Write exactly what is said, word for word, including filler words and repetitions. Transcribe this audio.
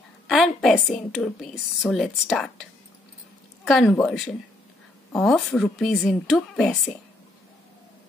and paise into rupees. So let's start. Conversion of rupees into paise.